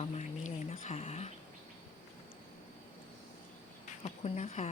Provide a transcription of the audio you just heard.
ประมาณนี้เลยนะคะ ขอบคุณนะคะ